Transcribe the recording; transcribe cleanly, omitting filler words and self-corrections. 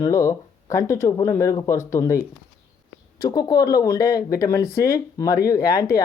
కంటి చూపును మెరుగుపరుస్తుంది. చుక్కకూరలో ఉండే విటమిన్ సి మరియు యాంటీ